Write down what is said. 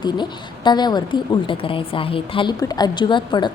तव्यावरती उलटं करायचं आहे. थालीपीठ अजिबात पडत.